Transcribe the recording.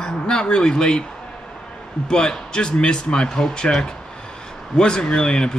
Not really late, but just missed my poke check. Wasn't really in a